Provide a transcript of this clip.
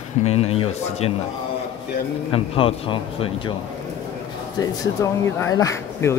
没能有时间来看炮操，所以就这次终于来了。6。